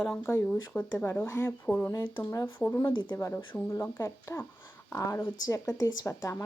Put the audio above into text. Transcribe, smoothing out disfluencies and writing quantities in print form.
লঙ্কা use করতে পারো। হ্যাঁ, ফোড়নে তোমরা ফোড়নও দিতে পারো, শুকনো লঙ্কা একটা আর হচ্ছে একটা তেজপাতা। আমার।